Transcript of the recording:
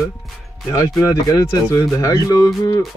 Ja, ich bin halt die ganze Zeit so hinterhergelaufen.